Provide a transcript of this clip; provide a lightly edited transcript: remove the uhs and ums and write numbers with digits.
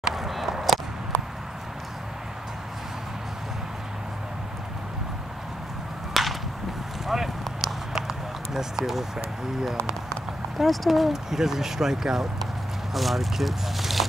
That's the other thing. He doesn't strike out a lot of kids.